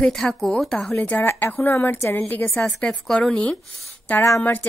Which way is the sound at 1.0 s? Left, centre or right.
Left.